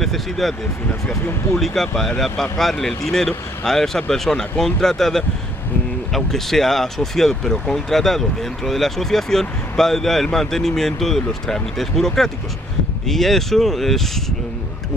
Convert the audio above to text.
Necesidad de financiación pública para pagarle el dinero a esa persona contratada, aunque sea asociado, pero contratado dentro de la asociación, para el mantenimiento de los trámites burocráticos. Y eso es